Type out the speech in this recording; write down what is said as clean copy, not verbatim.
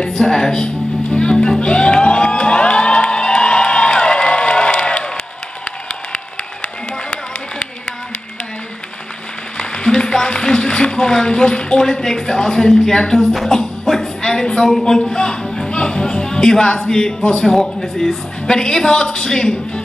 Jetzt zu euch. Ich fange mal an mit der Lena, weil du bist ganz frisch dazugekommen, du hast alle Texte auswendig gelernt, du hast alles eingezogen und ich weiß, was für Hocken das ist. Weil die Eva hat's geschrieben.